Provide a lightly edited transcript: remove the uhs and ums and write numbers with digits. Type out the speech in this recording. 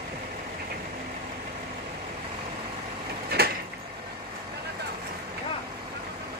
(no speech)